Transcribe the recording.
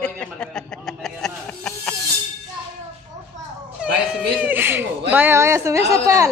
No me diga nada. Vaya a subirse, pues, hijo. Vaya, vaya a subirse pues.